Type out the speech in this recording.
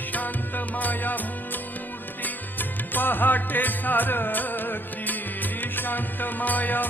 शांत माया मूर्ती पहाटे सारखी, शांत माया.